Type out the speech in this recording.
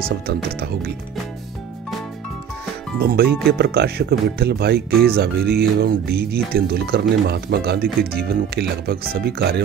स्वतंत्रता होगी। मुंबई के प्रकाशक विठल भाई के जावेरी एवं DG Tendulkar ने महात्मा गांधी के जीवन के लगभग सभी कार्यों।